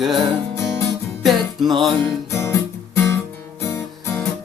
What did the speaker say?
5-0.